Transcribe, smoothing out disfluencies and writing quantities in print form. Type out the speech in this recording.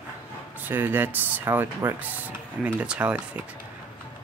So that's how it works. I mean, that's how it fixes.